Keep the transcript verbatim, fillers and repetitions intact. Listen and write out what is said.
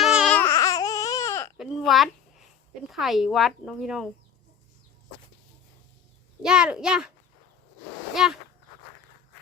เป็นหวัด เป็นไข้หวัดเนาะพี่น้อง ย่าลูกย่า ย่า